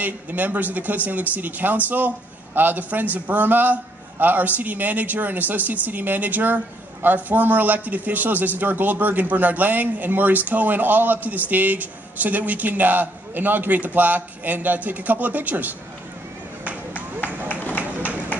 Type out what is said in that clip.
The members of the Côte St. Luc City Council, the Friends of Burma, our city manager and associate city manager, our former elected officials, Isidore Goldberg and Bernard Lang, and Maurice Cohen, all up to the stage so that we can inaugurate the plaque and take a couple of pictures.